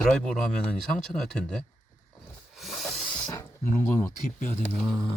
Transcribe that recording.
드라이버로 하면은 상처 날 텐데. 이런 건 어떻게 빼야 되나.